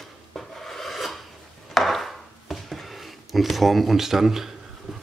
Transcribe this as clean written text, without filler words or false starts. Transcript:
Und formen uns dann.